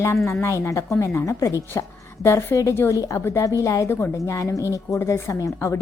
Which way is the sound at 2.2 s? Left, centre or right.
Left.